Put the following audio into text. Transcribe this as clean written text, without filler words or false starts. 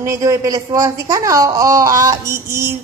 हमने जो ये पहले स्वर सीखा ना, अ आ इ ई।